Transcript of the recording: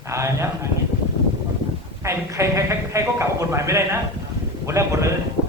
ตายแล้วงานนี้ ใครก็กล่าวว่ากฎหมายไม่ได้นะบทแรกบทเลย